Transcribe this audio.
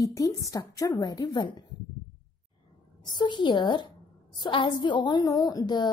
Ethene structure very well. So here, so as we all know, the